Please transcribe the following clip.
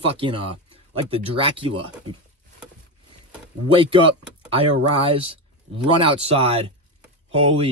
Fucking, like the Dracula. Wake up, I arise, run outside. Holy.